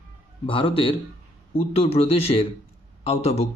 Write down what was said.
ভারতের উত্তরপ্রদেশের আওতাভুক্ত।